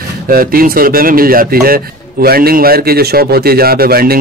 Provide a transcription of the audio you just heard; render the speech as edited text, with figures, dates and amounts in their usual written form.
300 रुपये में मिल जाती है। वाइंडिंग वायर की जो शॉप होती है जहाँ पे वाइंडिंग।